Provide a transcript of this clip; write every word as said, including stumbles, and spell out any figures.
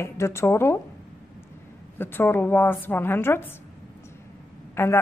The total. The total was one hundred, and that.